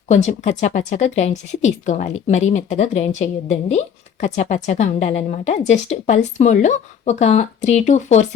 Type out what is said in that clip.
కొంచెం కచ్చా పచ్చాగా గ్రైండ్ చేసి తీసుకోవాలి. మరీ మెత్తగా గ్రైండ్ చేయొద్దండి, కచ్చా పచ్చాగా ఉండాలన్నమాట. జస్ట్ పల్స్ మోడ్లో ఒక 3 to 4.